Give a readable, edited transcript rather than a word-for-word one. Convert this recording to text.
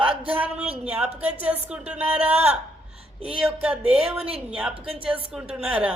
వాగ్దానములు జ్ఞాపకం చేసుకుంటున్నారా? ఈ యొక్క దేవుని జ్ఞాపకం చేసుకుంటున్నారా?